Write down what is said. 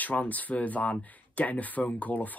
Transfer than getting a phone call off.